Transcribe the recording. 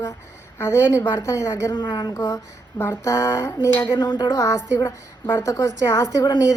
అదే నీ భర్త నీ దగ్గర ఉన్నాడు అనుకో, భర్త నీ దగ్గరనే ఉంటాడు, ఆస్తి కూడా భర్తకు వచ్చే ఆస్తి కూడా నీ.